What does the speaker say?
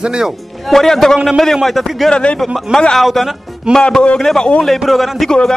Warya dogongnimadii may dadka geeradley maga aawtana maaba oogneba uun leybirogan antiga ogaan.